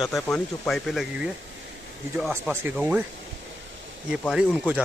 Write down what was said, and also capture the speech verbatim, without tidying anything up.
जाता है पानी, जो पाइपें लगी हुई है, ये जो आसपास के गांव है, ये पानी उनको जाता।